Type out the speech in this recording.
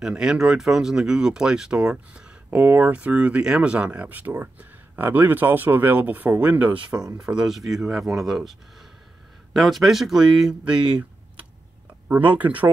and Android phones in the Google Play Store, or through the Amazon App Store. I believe it's also available for Windows Phone, for those of you who have one of those. Now, it's basically the remote control.